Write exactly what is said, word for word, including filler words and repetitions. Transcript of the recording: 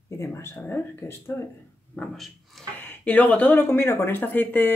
Y demás. A ver, que esto... Vamos. Y luego todo lo combino con este aceite.